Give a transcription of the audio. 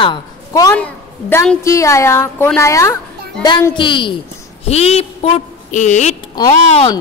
कौन? डंकी आया। कौन आया? Donkey. He put it on.